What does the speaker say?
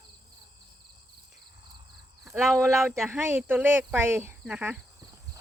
เราจะให้ตัวเลขไปนะคะ